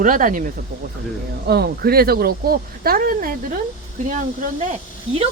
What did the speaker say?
돌아다니면서 먹어서 그래요. 그래서 그렇고 다른 애들은 그냥 그런데 이렇게.